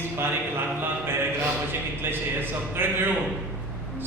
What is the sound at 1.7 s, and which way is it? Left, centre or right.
A man's voice, right.